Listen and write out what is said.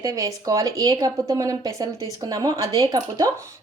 వేసుకోవాలి. ఏ కప్పుతో మనం పెసలు తీసుకున్నామో అదే కప్పుతో.